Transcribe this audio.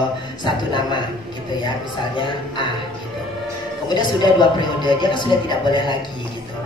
Satu nama gitu ya, misalnya A gitu. Kemudian sudah dua periode, dia kan sudah tidak boleh lagi gitu.